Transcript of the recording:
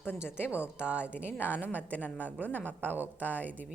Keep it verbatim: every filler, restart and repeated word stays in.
ಅಪ್ಪನ ಜೊತೆ ಹೋಗ್ತಾ ಇದ್ದೀನಿ. ನಾನು ಮತ್ತು ನನ್ನ ಮಗಳು, ನಮ್ಮಪ್ಪ ಹೋಗ್ತಾ ಇದ್ದೀವಿ.